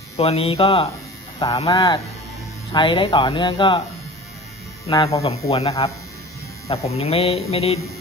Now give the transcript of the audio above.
ตัวนี้ก็สามารถ ใช้ได้ต่อเนื่องก็ นานพอสมควรนะครับ แต่ผมยังไม่ได้